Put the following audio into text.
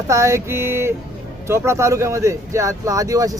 असं आहे की चोपडा तालुक्यामध्ये जे आतला आदिवासी.